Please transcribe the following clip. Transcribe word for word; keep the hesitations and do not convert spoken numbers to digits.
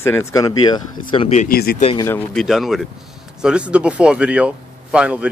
And it's gonna be a it's gonna be an easy thing, and then we'll be done with it. So this is the before video, final video.